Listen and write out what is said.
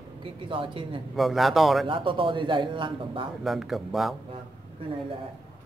Cái giò trên này. Vâng, lá to đấy. Lá to to dày dày, lan cẩm báo. Lan cẩm báo. Vâng. Cái này là.